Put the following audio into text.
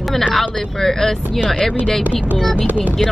Having an outlet for us, you know, everyday people, we can get